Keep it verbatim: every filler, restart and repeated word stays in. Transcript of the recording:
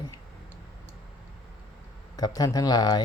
กับท่านทั้งหลาย